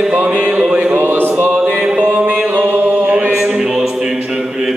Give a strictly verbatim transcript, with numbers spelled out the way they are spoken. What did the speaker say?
Помилуй, Господи, помилуй. Еси милостив.